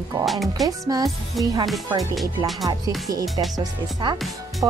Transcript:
Ko. And Christmas, 348 lahat, 58 pesos isa.